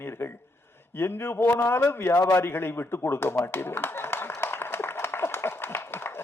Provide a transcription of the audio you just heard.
எங்கு போனாலும் வியாபாரிகளை விட்டு கொடுக்க மாட்டீர்கள்.